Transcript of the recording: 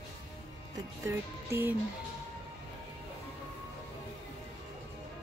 Tag 13.